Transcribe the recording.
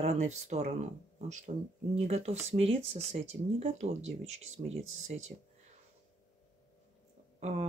Стороны в сторону. Он что, не готов смириться с этим? Не готов, девочки, смириться с этим.